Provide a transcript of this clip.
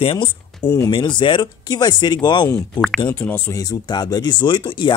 Temos 1 menos 0, que vai ser igual a 1. Portanto, nosso resultado é 18 e a